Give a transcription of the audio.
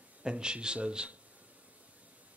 And she says,